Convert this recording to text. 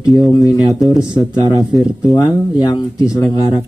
Video miniatur secara virtual yang diselenggarakan.